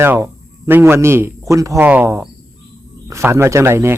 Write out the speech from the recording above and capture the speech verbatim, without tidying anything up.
แล้วในงวดนี้คุณพ่อ ฝันว่าจังไดแน่?